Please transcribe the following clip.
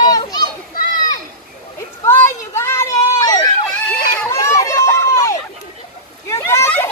It's fun! It's fun! You got it! You got it! You're